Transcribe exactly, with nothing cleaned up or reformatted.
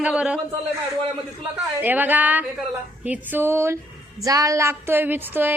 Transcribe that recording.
सांगा बरं. पण चाललंय माझ्या डोळ्यामध्ये, तुला काय? हे बघा. हे करायला. ही चूल, जाळ लागतोय, विजतोय.